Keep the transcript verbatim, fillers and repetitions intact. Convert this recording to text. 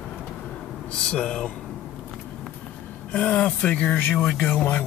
So, uh, figures you would go my